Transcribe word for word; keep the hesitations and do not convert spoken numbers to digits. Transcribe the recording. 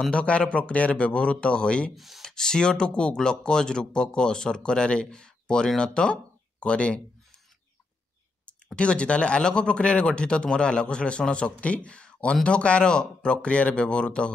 ଅନ୍ଧକାର ପ୍ରକ୍ରିୟାରେ ବ୍ୟବହୃତ ହୋଇ ସିଓ ଟୁକୁ ଗ୍ଲୁକୋଜ ରୂପକ ଶର୍କରାରେ ପରିଣତ କରେ। ଠିକ୍ ଅଛି, ତାହେଲେ ଆଲୋକ ପ୍ରକ୍ରିୟାରେ ଗଠିତ ତୁମର ଆଲୋକ ଶ୍ଳେଷଣ ଶକ୍ତି ଅନ୍ଧକାର ପ୍ରକ୍ରିୟାରେ ବ୍ୟବହୃତ।